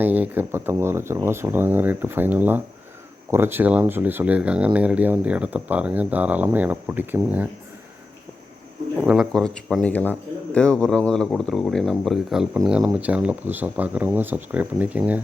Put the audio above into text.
Acre 19 லட்ச ரூபா சொல்கிறாங்க. ரேட்டு ஃபைனலாக குறைச்சிக்கலாம்னு சொல்லியிருக்காங்க. நேரடியாக வந்து இடத்த பாருங்கள். தாராளமாக இடம் பிடிக்குங்க. விலை குறைச்சி பண்ணிக்கலாம். தேவைப்படுறவங்க அதில் கொடுத்துருக்கக்கூடிய நம்பருக்கு கால் பண்ணுங்கள். நம்ம சேனலை புதுசாக பார்க்குறவங்க சப்ஸ்கிரைப் பண்ணிக்கோங்க.